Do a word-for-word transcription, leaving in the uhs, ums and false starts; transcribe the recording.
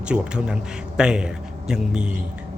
จวบเท่านั้น แต่ยังมี